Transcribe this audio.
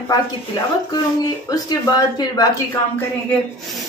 पाक की तिलावत करूंगी, उसके बाद फिर बाकी काम करेंगे।